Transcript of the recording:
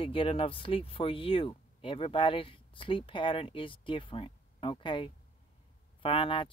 Get enough sleep for you. Everybody's sleep pattern is different, okay? Find out.